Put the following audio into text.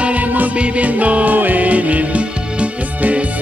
Estaremos viviendo en él. Este es